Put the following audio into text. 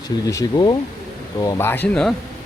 즐기시고 또 맛있는.